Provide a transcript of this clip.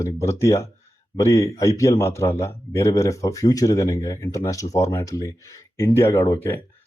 ಬರ್ತೀಯಾ, ಬರೀ IPL ಮಾತ್ರ ಅಲ್ಲ, ಬೇರೆ ಬೇರೆ ಫ್ಯೂಚರ್ ಇದೆ ನನಗೆ ಇಂಟರ್ನ್ಯಾಷನಲ್ ಫಾರ್ಮ್ಯಾಟಲ್ಲಿ ಇಂಡಿಯಾಗೆ ಆಡೋಕೆ.